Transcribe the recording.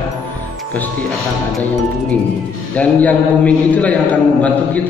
Pasti akan ada yang booming, dan yang booming itulah yang akan membantu kita.